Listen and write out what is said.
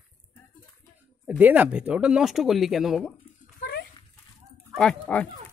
দে না ভেতর, ওটা নষ্ট করলি কেন বাবা? আয় আয়।